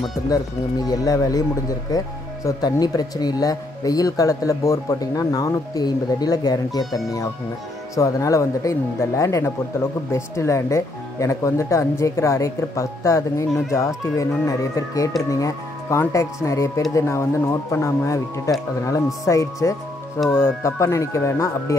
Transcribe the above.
மட்டும்தான் இருக்குங்க. மீதி எல்லா வேலையும் முடிஞ்சிருக்கு. ஸோ தண்ணி பிரச்சனை இல்லை. வெயில் காலத்தில் போர் போட்டிங்கன்னா 450 அடியில் கேரண்டியாக தண்ணி ஆகுங்க. ஸோ அதனால் வந்துட்டு இந்த லேண்ட் என்னை பொறுத்தளவுக்கு பெஸ்ட்டு லேண்டு. எனக்கு வந்துட்டு 5 ஏக்கர் 6 ஏக்கர் பத்தாதுங்க, இன்னும் ஜாஸ்தி வேணும்னு நிறைய பேர் கேட்டிருந்தீங்க. கான்டாக்ட்ஸ் நிறைய பேர் நான் வந்து நோட் பண்ணாமல் விட்டுட்டேன், அதனால் மிஸ் ஆயிடுச்சு. ஸோ தப்பாக நினைக்க வேணாம். அப்படி.